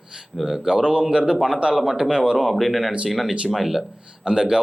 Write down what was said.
இந்த கௌரவங்கிறது பணத்தால் மட்டுமே வரும் அப்படின்னு நினச்சிங்கன்னா நிச்சயமாக இல்லை. அந்த.